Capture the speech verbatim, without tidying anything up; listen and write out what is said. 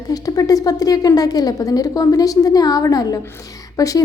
കഷ്ടപ്പെട്ട് പത്തിരിയൊക്കെ ഉണ്ടാക്കിയല്ലേ, അപ്പോൾ അതിന്റെ ഒരു കോമ്പിനേഷൻ തന്നെ ആവണമല്ലോ. പക്ഷേ.